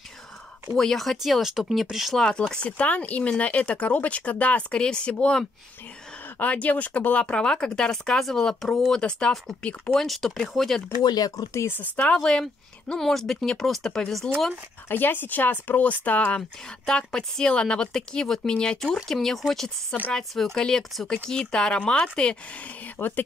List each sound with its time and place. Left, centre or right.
0.7 s speech: centre
1.1 s speech: centre
2.5 s speech: left
6.4 s speech: left; by 9.0 s centre
9.6 s speech: left
9.9 s speech: centre
12.0 s speech: centre
14.9 s speech: left
16.8 s speech: centre
19.0 s speech: centre
22.9 s speech: left